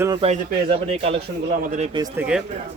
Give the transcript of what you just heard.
প্রাইসে পেয়ে যাবেন এই কালেকশনগুলো আমাদের এই পেজ থেকে।